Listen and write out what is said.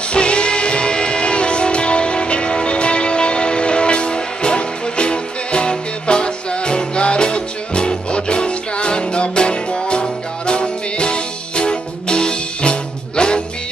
What would you think if I sang out of tune? Or just stand up and walk out on me? Lend me.